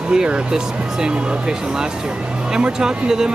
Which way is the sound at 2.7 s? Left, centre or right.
Centre.